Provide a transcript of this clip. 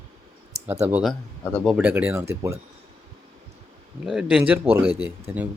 आता बघा, आता बबड्याकडे येणार ते पळत. लय डेंजर पोरगं आहे ते. त्याने.